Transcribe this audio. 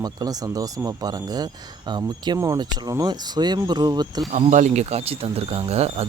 மக்களும் சந்தோஷமாக பாருங்கள். முக்கியமாக ஒன்று சொல்லணும், சுயம்பு ரூபத்தில் அம்பாள் இங்கே காட்சி தந்திருக்காங்க. அது.